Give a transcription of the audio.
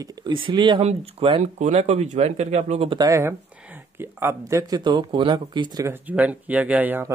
इसलिए हम ज्वाइन कोना को भी ज्वाइन करके आप लोगों को बताए हैं कि आप देख सकते हो कोना को किस तरीके से ज्वाइन किया गया है। यहाँ पर।